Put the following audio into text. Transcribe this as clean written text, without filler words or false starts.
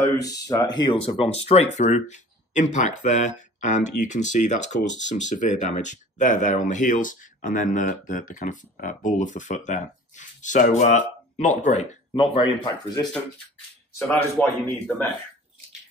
Those heels have gone straight through, impact there, and you can see that's caused some severe damage there on the heels, and then the kind of ball of the foot there. So not great, not very impact resistant. So that is why you need the mesh.